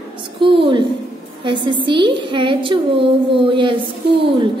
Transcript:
School. SCHOOL, school.